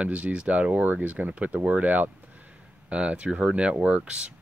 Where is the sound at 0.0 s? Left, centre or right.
Right.